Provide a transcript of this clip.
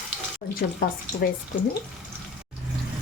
కొంచెం పసుపు వేసుకుని.